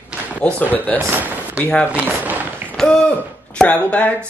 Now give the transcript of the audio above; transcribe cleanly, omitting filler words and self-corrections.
Also with this, we have these travel bags.